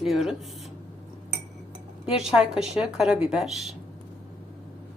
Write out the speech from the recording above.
Ekliyoruz. Bir çay kaşığı karabiber.